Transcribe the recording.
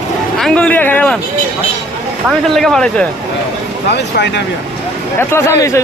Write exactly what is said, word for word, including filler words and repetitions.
আঙ্গুল দিয়ে খাইলাম, আমি লেগে ফাড়াইছে। আমি পাই না মিয়া। এতলা সামিস।